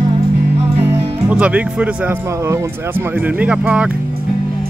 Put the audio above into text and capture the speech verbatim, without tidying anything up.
Unser Weg führt es erstmal, äh, uns erstmal in den Megapark.